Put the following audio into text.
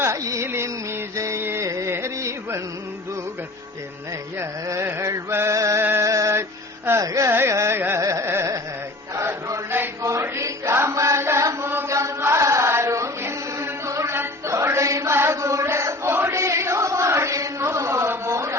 மயிலின் மிசையேறி வந்துகள் என்னையாழ்வாய். கருணை பொழி கமல முகம் வாரும் இந்துள தொடை மகுட முடியும்.